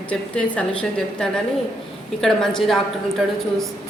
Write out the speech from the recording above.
చెప్తే సొల్యూషన్ చెప్తాడని ఇక్కడ మంచి డాక్టర్ ఉంటాడు.